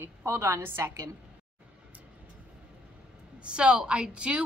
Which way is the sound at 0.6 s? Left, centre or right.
Right.